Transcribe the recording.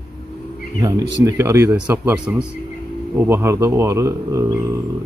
Yani içindeki arıyı da hesaplarsanız o baharda o arı